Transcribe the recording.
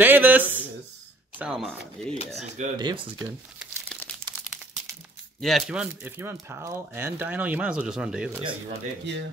Davis! Salamon, yeah. This is good. Davis is good. Yeah, if you run Pal and Dino, you might as well just run Davis. Yeah, you run Davis. Yeah.